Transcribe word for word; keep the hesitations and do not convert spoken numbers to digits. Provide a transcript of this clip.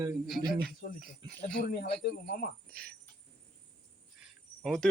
চলি তো দূর নিয়ে হালাইতে মামা। তুই।